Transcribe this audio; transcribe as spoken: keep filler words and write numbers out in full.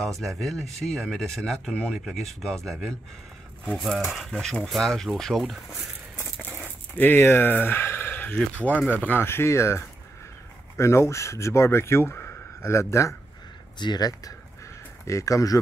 Gaz de la ville ici, à Medicine Hat, tout le monde est plugué sur le gaz de la ville pour euh, le chauffage, l'eau chaude. Et euh, je vais pouvoir me brancher euh, une hausse du barbecue là-dedans, direct. Et comme je veux